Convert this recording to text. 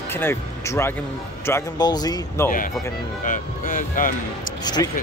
Kind of Dragon Ball Z? No, fucking Street.